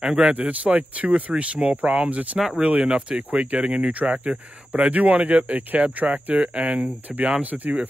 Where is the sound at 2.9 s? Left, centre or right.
Right.